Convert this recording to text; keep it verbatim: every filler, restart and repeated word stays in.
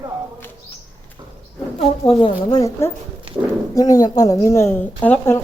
Ang na malit na. Hindi niya pala minay. Alak-alak.